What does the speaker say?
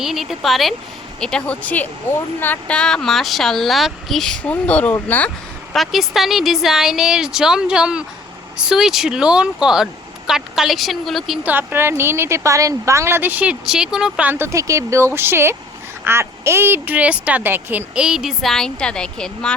নিয়ে নিতে পারেন। এটা হচ্ছে ওড়নাটা, মাশাআল্লাহ কি সুন্দর ওড়না। পাকিস্তানি ডিজাইনের জমজম সুইচ লোন কাট কালেকশনগুলো কিন্তু আপনারা নিয়ে নিতে পারেন বাংলাদেশের যে কোনো প্রান্ত থেকে বসে। আর এই ড্রেসটা দেখেন, এই ডিজাইনটা দেখেন।